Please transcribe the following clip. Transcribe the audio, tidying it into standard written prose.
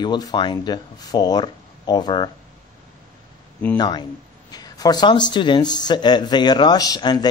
You will find 4 over 9. For some students, they rush and